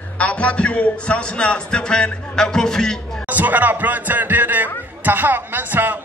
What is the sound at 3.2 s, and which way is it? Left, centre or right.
A man's voice, right.